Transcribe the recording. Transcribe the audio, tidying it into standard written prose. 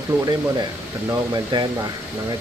ភ្លក់នេះមើលនេះតំណងមែនតើបាទហ្នឹងហើយ។